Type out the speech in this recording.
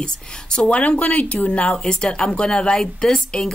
So what I'm going to do now is that I'm going to write this angle.